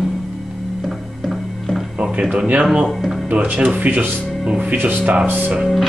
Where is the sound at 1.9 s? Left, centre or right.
Right.